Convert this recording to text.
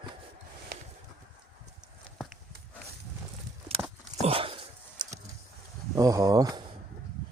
Ага.